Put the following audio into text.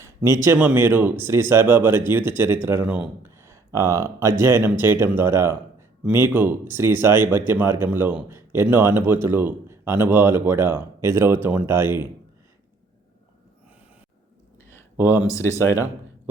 నిత్యము మీరు శ్రీ సాయిబాబా జీవిత చరిత్రను అధ్యయనం చేయటం ద్వారా మీకు శ్రీ సాయి భక్తి మార్గంలో ఎన్నో అనుభూతులు, అనుభవాలు కూడా ఎదురవుతూ ఉంటాయి. ఓం శ్రీ సాయిరామ్.